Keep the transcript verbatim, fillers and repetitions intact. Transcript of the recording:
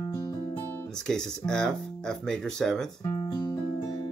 In this case, it's F, F major seventh.